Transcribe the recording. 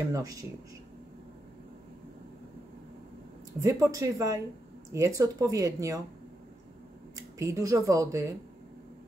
Ciemności już. Wypoczywaj, jedz odpowiednio, pij dużo wody.